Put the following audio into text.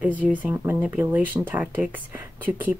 Is using manipulation tactics to keep